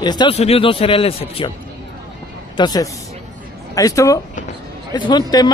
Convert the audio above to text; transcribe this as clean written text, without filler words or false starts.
Estados Unidos no será la excepción. Entonces, ahí estuvo. Este fue un tema.